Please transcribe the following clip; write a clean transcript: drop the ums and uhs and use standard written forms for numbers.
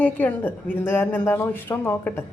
ഒക്കെ ഉണ്ട്. വിരുന്നുകാരൻ എന്താണോ ഇഷ്ടം നോക്കട്ടെ.